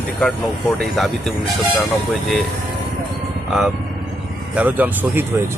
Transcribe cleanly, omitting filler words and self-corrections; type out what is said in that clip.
Card no vote এই দাবিতে 1993 যে 13 জন শহীদ হয়েছে।